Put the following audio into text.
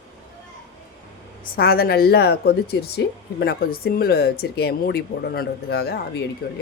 சாதம் நல்லா கொதிச்சிருச்சு. இப்போ நான் கொஞ்சம் சிம்மில் வச்சுருக்கேன், மூடி போடணுன்றதுக்காக, ஆவி அடிக்கும் இல்லையா.